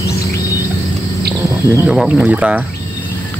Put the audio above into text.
Dính cái bóng gì ta?